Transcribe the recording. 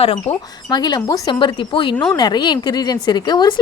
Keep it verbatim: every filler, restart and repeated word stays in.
பூ, மகிழம்பூ, செம்பருத்தி பூ, இன்னும் நிறைய இன்க்ரீடியன்ஸ் இருக்குது. ஒரு சில.